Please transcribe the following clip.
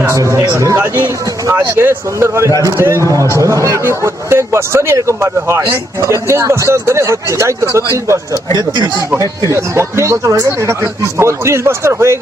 কাজী আজকে সুন্দরভাবে হচ্ছে। এটি প্রত্যেক বছরই এরকম ভাবে হয়, 33 বছর ধরে হচ্ছে, তাই তো? 36 বছর, 33 বছর হয়ে গেছে, এটা 33 32 বছর হয়ে।